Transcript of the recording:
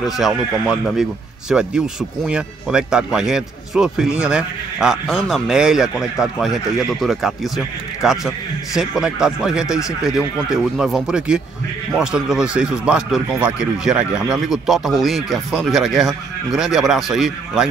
Especial no comando, meu amigo seu Edilson Cunha, conectado com a gente, sua filhinha, né? A Ana Amélia, conectado com a gente aí, a doutora Catícia, Kátia, sempre conectado com a gente aí, sem perder um conteúdo. Nós vamos por aqui mostrando para vocês os bastidores com o vaqueiro Gera Guerra. Meu amigo Tota Rolim, que é fã do Gera Guerra, um grande abraço aí, lá em